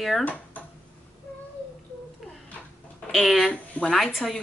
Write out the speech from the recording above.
Here. And when I tell you